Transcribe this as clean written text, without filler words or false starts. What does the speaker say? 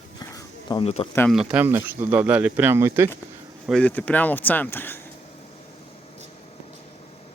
Там, де так темно-темно, якщо туди далі прямо йти, вийдете прямо в центр.